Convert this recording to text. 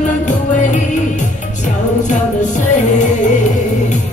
慢枯萎，悄悄的睡。